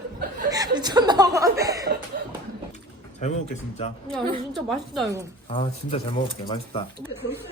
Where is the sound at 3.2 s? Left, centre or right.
Left.